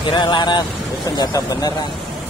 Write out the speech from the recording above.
Kira laras, itu senjata beneran.